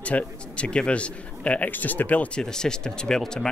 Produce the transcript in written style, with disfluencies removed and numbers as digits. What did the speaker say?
to give us extra stability of the system to be able to